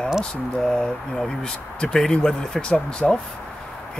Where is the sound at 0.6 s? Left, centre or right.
Centre.